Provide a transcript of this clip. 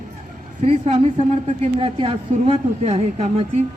श्री स्वामी समर्थ केंद्राची आज सुरुवात होते आहे कामाची.